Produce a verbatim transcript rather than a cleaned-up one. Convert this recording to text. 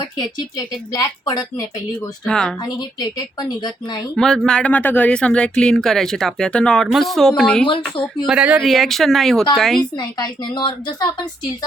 But ह्याची plated black पडत नाही पहिली गोष्ट हा. आणि हे प्लेटेड पण निघत नाही. मग मॅडम, आता घरी समजा क्लीन करायचे तर आपल्या, तर नॉर्मल सोपनी normal soap. मग त्याच्यावर रिॲक्शन नाही होत काय? काहीच नाही, काहीच नाही. नॉर जसं आपण स्टीलचा.